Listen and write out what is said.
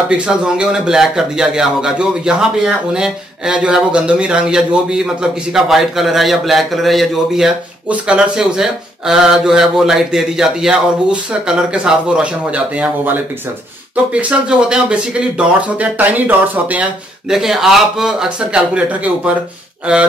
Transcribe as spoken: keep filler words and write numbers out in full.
Pixels होंगे उन्हें black कर दिया गया होगा, जो यहाँ पे है उन्हें जो है वो गंदमी रंग या जो भी मतलब किसी का व्हाइट कलर है या ब्लैक कलर है या जो भी है उस कलर से उसे जो है वो लाइट दे दी जाती है और वो उस कलर के साथ वो रोशन हो जाते हैं वो वाले पिक्सल्स। तो पिक्सल्स जो होते हैं वो बेसिकली डॉट्स होते हैं, टाइनी डॉट्स होते हैं। देखें आप अक्सर कैलकुलेटर के ऊपर।